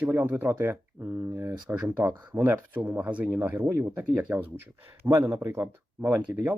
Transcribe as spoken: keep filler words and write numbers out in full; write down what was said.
Варіант витрати, м, скажімо так, монет в цьому магазині на героїв, от такий, як я озвучив. У мене, наприклад, маленький диявол.